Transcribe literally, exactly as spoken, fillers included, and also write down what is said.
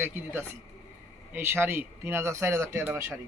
কি দিতাছি। এই শাড়ি তিন হাজার চার হাজার টাকা দামের শাড়ি।